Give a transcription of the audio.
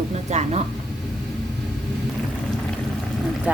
เนาะจ้าเนาะ จ้